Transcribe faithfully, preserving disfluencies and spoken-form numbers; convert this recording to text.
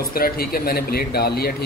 उस तरह, ठीक है। मैंने ब्लेड डाल लिया, ठीक।